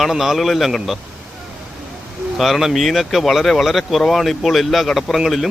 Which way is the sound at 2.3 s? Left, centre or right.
Centre.